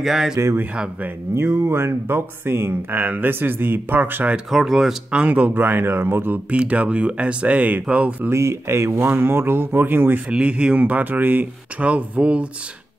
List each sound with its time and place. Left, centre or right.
0.0 s speech: centre
1.3 s speech: right
2.9 s speech: right
4.5 s speech: centre
5.1 s speech: right
5.5 s speech: right
6.5 s speech: right
8.3 s speech: right
10.3 s speech: centre
11.9 s speech: centre